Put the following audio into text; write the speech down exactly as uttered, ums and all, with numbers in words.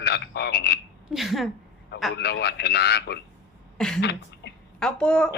ละท่อง บุญวัฒนาคุณ เอาปู